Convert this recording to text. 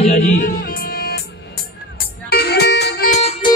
जी।